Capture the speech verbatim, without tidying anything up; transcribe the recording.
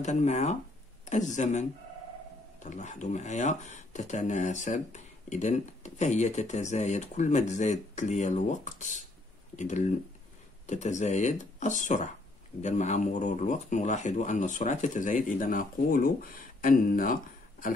مع الزمن. تلاحظوا معايا تتناسب، إذن فهي تتزايد كل ما تزايدت لي الوقت، إذن تتزايد السرعة. إذن مع مرور الوقت نلاحظ أن السرعة تتزايد. إذا نقول أن.